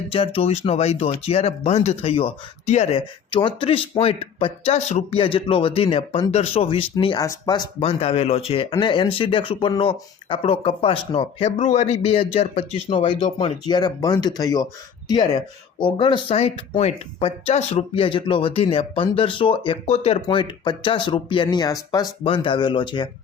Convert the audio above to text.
2024નો વાયદો જ્યારે બંધ થયો ત્યારે 34.50 રૂપિયા જેટલો વધીને 1520ની આસપાસ બંધ આવેલો છે. અને એનસીડેક્સ ઉપરનો આપણો કપાસનો ફેબ્રુઆરી 2025નો વાયદો પણ જ્યારે બંધ થયો ત્યારે 59.50 રૂપિયા જેટલો વધીને 1571.50 રૂપિયાની આસપાસ બંધ આવેલો છે.